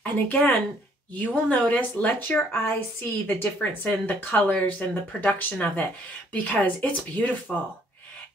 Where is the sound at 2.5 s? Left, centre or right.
Left.